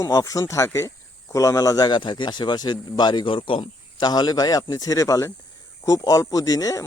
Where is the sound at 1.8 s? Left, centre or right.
Left.